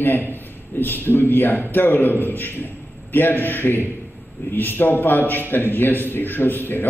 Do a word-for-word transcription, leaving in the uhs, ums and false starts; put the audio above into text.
Studia teologiczne. Pierwszy listopad czterdziesty szósty.